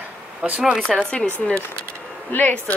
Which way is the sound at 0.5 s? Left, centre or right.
Centre.